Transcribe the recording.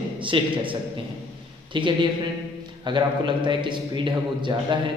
Set कर सकते हैं। ठीक है डियर फ्रेंड, अगर आपको लगता है कि स्पीड है वो ज़्यादा है।